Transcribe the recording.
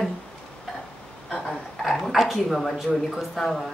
Aki Mama Joe, niko sawa.